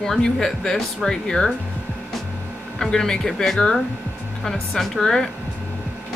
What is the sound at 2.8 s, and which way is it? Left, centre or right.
Speech, centre.